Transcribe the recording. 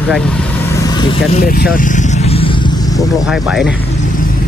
Ranh thị trấn Liên Sơn, quốc lộ 27 này.